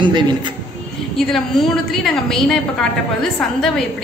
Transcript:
Gravy எனக்கு. இதில் மூணுத்துலேயும் நாங்கள் மெயினாக இப்போ காட்ட போகிறது சந்தவை எப்படி.